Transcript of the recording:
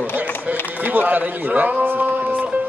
Chi vuol Catagliera, eh?